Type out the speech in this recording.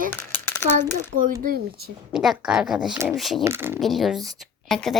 Fazla koyduğum için. Bir dakika arkadaşlar, bir şey yapıp geliyoruz. Arkadaşlar.